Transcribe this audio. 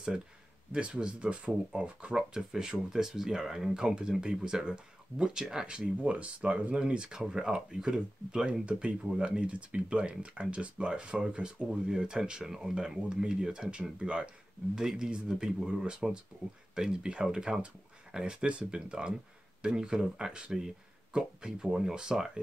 Said this was the fault of corrupt officials, this was, you know, and incompetent people, etc., which it actually was. Like, there's no need to cover it up. You could have blamed the people that needed to be blamed and just like focus all the attention on them, all the media attention, be like, these are the people who are responsible, they need to be held accountable. And if this had been done, then you could have actually got people on your side.